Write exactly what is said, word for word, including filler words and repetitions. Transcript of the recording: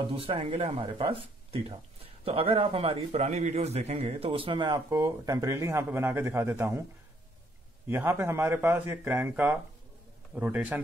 और दूसरा एंगल है हमारे पास थीटा। तो अगर आप हमारी पुरानी वीडियोस देखेंगे तो उसमें मैं आपको टेम्परेली यहाँ पे बना के दिखा देता हूं। यहाँ पे हमारे पास ये क्रैंक का रोटेशन।